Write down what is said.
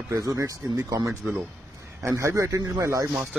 Resonates in the comments below. And have you attended my live master